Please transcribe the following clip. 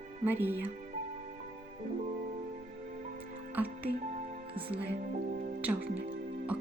Марія. А ти зле, чорне.